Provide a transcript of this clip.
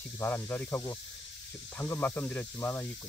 바랍니다. 이렇게 하고 방금 말씀드렸지만 이